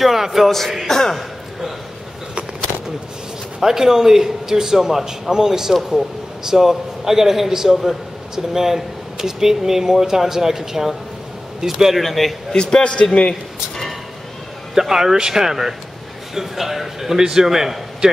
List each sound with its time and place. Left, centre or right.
0.0 s a man's voice: centre
3.6 s a man's voice: centre
12.5 s a man's voice: left
13.3 s a sound: centre
14.7 s speech: centre